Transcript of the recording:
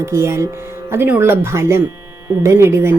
ആക്കിയാൽ അതിനുള്ള ഫലം ഉടനടി തന്നെ.